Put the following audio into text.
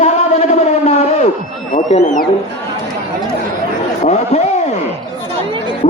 చాలా వెనుకబడి ఉన్నారు. ఓకేనా నవీన్? ఓకే.